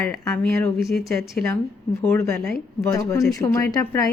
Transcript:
আর আমি আর অভিজিৎ যাচ্ছিলাম ভোরবেলায় বজবজের সময়টা প্রায়।